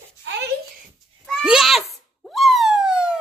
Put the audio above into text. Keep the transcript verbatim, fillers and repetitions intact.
Yes! Woo!